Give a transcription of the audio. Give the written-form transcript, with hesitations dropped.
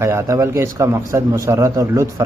जाता, बल्कि इसका मकसद मुसर्रत और लुत्फ़।